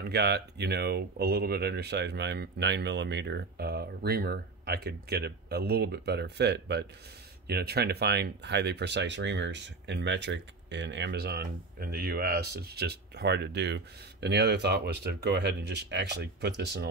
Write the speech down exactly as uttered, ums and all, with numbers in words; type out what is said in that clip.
And got, you know, a little bit undersized my nine millimeter uh, reamer, I could get a, a little bit better fit. But, you know, trying to find highly precise reamers in metric in Amazon in the U S, it's just hard to do. And the other thought was to go ahead and just actually put this in a